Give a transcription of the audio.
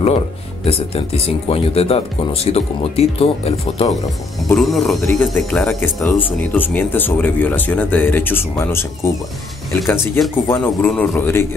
De 75 años de edad, conocido como Tito el fotógrafo. Bruno Rodríguez declara que Estados Unidos miente sobre violaciones de derechos humanos en Cuba. El canciller cubano Bruno Rodríguez